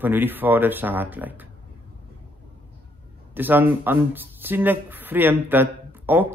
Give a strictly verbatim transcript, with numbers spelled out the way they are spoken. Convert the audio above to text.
Van hoe die Vader se hart lyk. Dis aan aansienlik vreemd dat al.